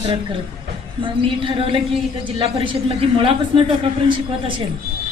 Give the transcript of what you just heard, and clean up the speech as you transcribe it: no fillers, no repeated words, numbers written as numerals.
करत करत मग मी ठरवलं की इथं जिल्हा परिषदमध्ये मुळापासून टोकापर्यंत शिकवत असेल.